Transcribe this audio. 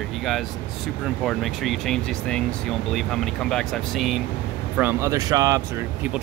You guys, super important. Make sure you change these things. You won't believe how many comebacks I've seen from other shops or people.